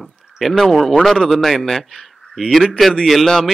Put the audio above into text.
என்ன உணர்றதுன்னா என்ன? இருக்கிறது எல்லாமே.